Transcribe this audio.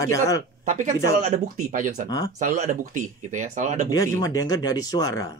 Padahal tapi kan selalu ada bukti, Pak Johnson. Hah? Selalu ada bukti gitu ya. Selalu ada bukti. Dia cuma dengar dari suara.